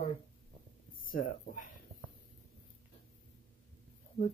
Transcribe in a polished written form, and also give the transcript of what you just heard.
So, look.